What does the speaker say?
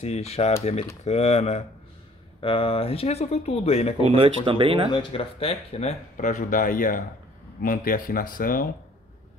Chave americana. A gente resolveu tudo aí, né? O nut também, né? O nut Graphtec, né? Para ajudar aí a manter a afinação.